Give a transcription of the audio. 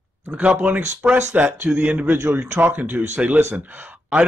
A couple and express that to the individual you're talking to. Say, listen, I